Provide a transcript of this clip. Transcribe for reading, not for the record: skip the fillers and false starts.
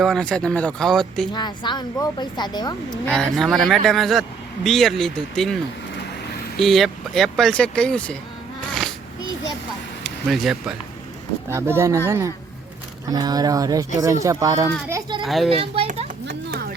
લેવાના છે, તમે તો ખાઓ જ તી. હા, સાવન બહુ પૈસા દેવા. હા, અને અમારા મેડમે જો બિયર લીધું તીનનું. એ એપલ છે, કયું છે? Peas Apple. Bridge Apple. તો આ બધાને છે ને, અને રેસ્ટોરન્ટ છે પારમ હાઈવે. રેસ્ટોરન્ટ. મને ન આવડે.